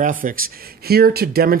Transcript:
Graphics, here to demonstrate.